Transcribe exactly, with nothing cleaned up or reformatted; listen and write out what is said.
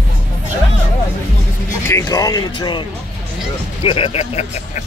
King Kong in the trunk.